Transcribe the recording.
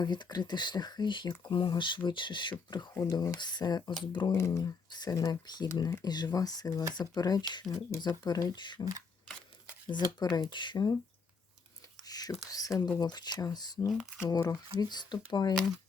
Відкрити шляхи якомога швидше, щоб приходило все озброєння, все необхідне і жива сила. Заперечую, заперечую, заперечую, щоб все було вчасно. Ворог відступає.